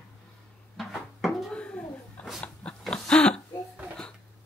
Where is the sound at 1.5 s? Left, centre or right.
Centre.